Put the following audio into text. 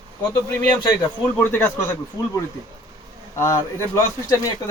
কত প্রিমিয়াম শাড়িটা, ফুল বডিতে কাজ করা থাকবে, ফুল বডিতে। আর এটা ব্লাউজ পিসটা আমি একটা।